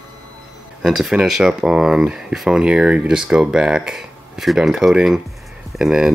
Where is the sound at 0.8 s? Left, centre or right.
Centre.